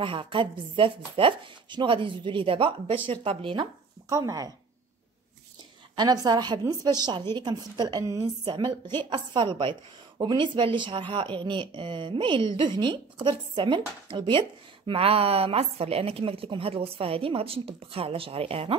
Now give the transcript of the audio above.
راه عقاد بزاف بزاف. شنو غادي نزيدو ليه دابا باش يرطب لينا؟ بقاو معايا. أنا بصراحة بالنسبة للشعر ديالي كنفضل انني نستعمل غير أصفر البيض، وبالنسبة اللي شعرها يعني مايل دهني تقدر تستعمل البيض مع الصفر، لأن كما قلت لكم هذه الوصفة هذه ما غاديش نطبقها على شعري أنا.